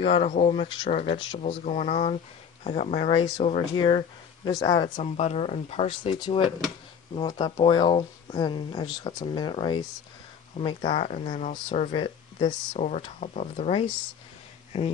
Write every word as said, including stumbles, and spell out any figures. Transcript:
Got a whole mixture of vegetables going on. I got my rice over here. Just added some butter and parsley to it. I'm gonna let that boil, and I just got some minute rice. I'll make that, and then I'll serve it this over top of the rice. And